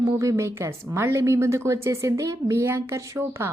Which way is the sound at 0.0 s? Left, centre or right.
Centre.